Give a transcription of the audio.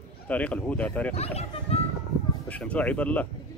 طريق الهدى، طريق الحق. باش فهمتوا عباد الله.